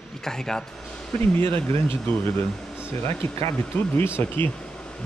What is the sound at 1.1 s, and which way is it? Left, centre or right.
Speech, left.